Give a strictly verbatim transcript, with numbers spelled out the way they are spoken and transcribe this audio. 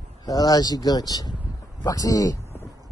Olha lá, gigante. Foxy!